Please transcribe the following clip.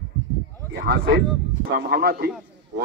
यहाँ से संभावना थी।